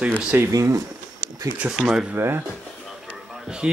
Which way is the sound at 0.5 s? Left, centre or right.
Right.